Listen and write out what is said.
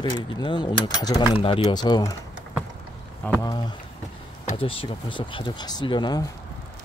쓰레기는 오늘 가져가는 날이어서 아마 아저씨가 벌써 가져갔으려나?